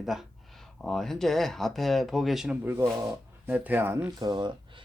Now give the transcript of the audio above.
현재 앞에 보고 계시는 물건에 대한 그